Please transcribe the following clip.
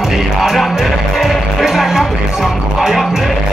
The other day, it's like a play some fire play.